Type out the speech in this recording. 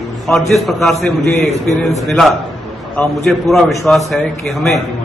और जिस प्रकार से मुझे एक्सपीरियंस मिला, मुझे पूरा विश्वास है कि हमें।